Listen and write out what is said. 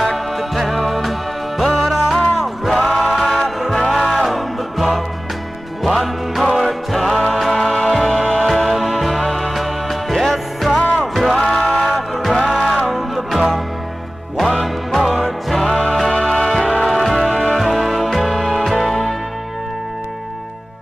To town, but I'll drive around the block one more time. Yes, I'll drive around the block one more time.